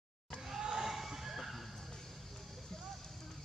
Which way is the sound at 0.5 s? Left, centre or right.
Centre.